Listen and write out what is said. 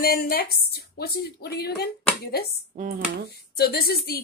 And then next, what do you do again? You do this? Mm-hmm. So this is the